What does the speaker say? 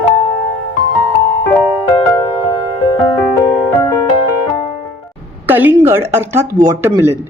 कलिंगड अर्थात वॉटरमेलन.